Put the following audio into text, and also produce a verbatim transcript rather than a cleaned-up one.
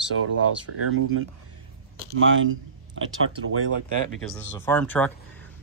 So it allows for air movement. Mine, I tucked it away like that because this is a farm truck.